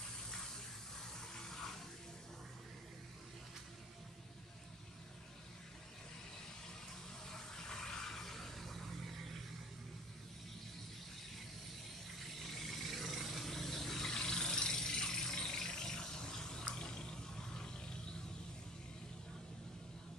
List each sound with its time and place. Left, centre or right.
1.5 s bathtub: centre
7.2 s a sound: centre
12.4 s vehicle: centre
14.1 s vehicle: left